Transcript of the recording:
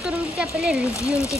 करूँगी क्या पहले रिव्यू उनके।